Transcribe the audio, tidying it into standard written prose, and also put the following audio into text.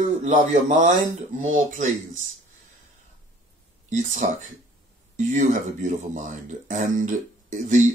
Love your mind, more please. Yitshak, you have a beautiful mind, and the